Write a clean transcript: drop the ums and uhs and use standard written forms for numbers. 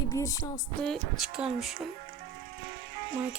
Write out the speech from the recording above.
Bir şanslı çıkarmışım. Market.